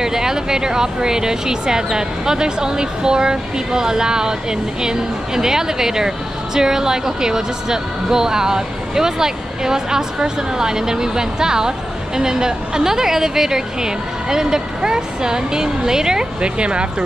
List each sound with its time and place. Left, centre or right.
0.0 s speech: centre
16.3 s speech: right